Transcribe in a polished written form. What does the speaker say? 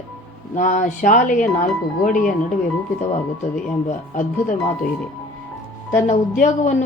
ಶಾಲೆಯ ನಾಲ್ಕು ಗೋಡೆಯ ನಡುವೆ ರೂಪಿತವಾಗುತ್ತದೆ ಎಂಬ ಅದ್ಭುತ ಮಾತು ಇದೆ. ತನ್ನ ಉದ್ಯೋಗವನ್ನು.